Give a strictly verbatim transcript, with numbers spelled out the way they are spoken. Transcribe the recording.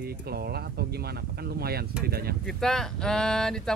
Dikelola atau gimana, Pak? Kan lumayan setidaknya. Kita uh, di